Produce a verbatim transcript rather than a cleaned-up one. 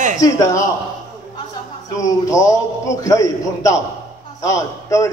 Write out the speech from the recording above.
记得啊，乳头不可以碰到啊，各位。